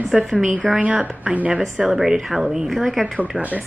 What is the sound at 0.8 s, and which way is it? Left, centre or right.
Speech, right.